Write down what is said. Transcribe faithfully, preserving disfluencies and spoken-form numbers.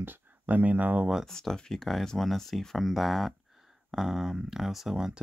Let me know what stuff you guys wanna see from that. Um, I also want to